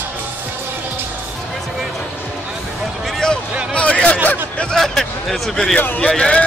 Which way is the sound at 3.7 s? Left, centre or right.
Left.